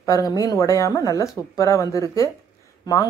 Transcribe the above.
பாருங்கள், மீன் உடையாமல் நல்லா சூப்பராக வந்திருக்கு.